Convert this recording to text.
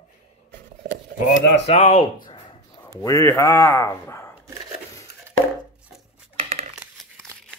For the South, we have.